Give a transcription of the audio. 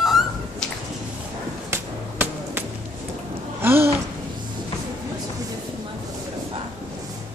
Você viu se podia filmar e fotografar?